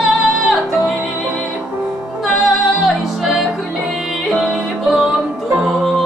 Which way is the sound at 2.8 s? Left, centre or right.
Centre.